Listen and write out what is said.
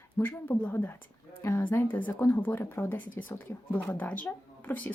Ми живемо по благодаті. Знаєте, закон говорить про 10%, благодать же про всі.